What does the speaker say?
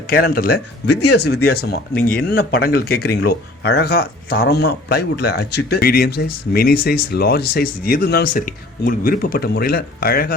கேலண்டரில் வித்தியாச வித்தியாசமாக நீங்கள் என்ன படங்கள் கேட்குறீங்களோ அழகாக தரமாக ப்ளைவுட்டில் அச்சிட்டு medium size, mini size, large size எதுனாலும் சரி உங்களுக்கு விருப்பப்பட்ட முறையில் அழகாக.